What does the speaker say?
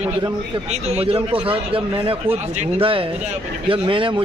मुजरिम को सर जब मैंने खुद ढूंढा है, जब मैंने।